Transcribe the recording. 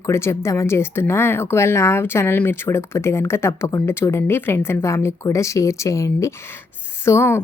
కూడా చెప్దామని చేస్తున్నా. ఒకవేళ నా ఛానల్ మీరు చూడకపోతే కనుక తప్పకుండా చూడండి, ఫ్రెండ్స్ అండ్ ఫ్యామిలీకి కూడా షేర్ చేయండి. సో.